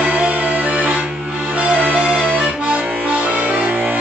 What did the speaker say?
(no speech)